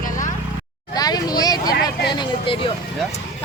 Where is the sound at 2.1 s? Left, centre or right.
Centre.